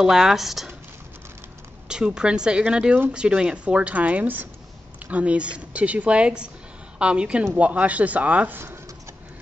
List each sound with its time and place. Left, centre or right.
0.0 s speech: centre
1.9 s speech: centre